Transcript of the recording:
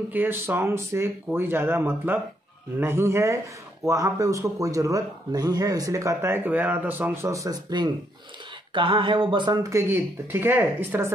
के सॉन्ग से कोई ज़्यादा मतलब नहीं है, वहाँ पे उसको कोई ज़रूरत नहीं है। इसलिए कहता है कि where are the songs of spring, कहाँ है वो बसंत के गीत, ठीक है। इस तरह से।